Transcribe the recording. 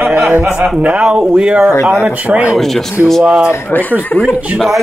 And now we are on a train to Breaker's Breach.